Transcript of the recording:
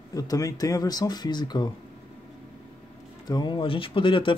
Eu também tenho a versão física, ó. Então a gente poderia até